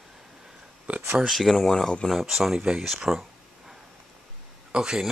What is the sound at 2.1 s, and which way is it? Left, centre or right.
Speech, centre.